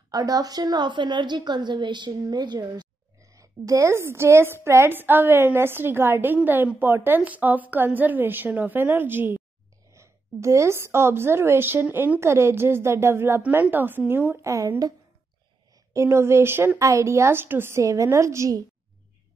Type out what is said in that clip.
Adoption of energy conservation measures. This day spreads awareness regarding the importance of conservation of energy. This observation encourages the development of new and innovation ideas to save energy.